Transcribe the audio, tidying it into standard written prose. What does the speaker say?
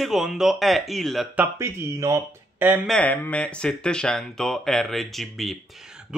Secondo è il tappetino MM700 RGB.